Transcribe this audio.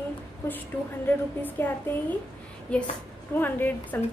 कुछ 200 रुपीज़ के आते हैं ये, यस 200 समथिंग।